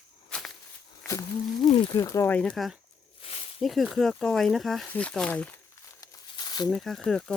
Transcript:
นี่คือกลอยนะคะ นี่คือเครือกลอยนะคะมีกลอย เห็นไหมคะเครือกลอย